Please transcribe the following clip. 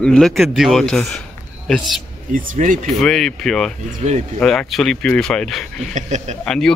Look at the water. It's very pure. Very pure. It's very pure. Actually purified. And you